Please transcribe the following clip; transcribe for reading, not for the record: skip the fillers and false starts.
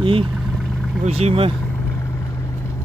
I wozimy.